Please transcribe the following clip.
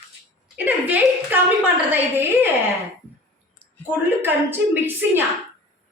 என்ன வெயிட் கம்மி பண்றதா இது? கொள்ளு கஞ்சி மிக்சிங்கா?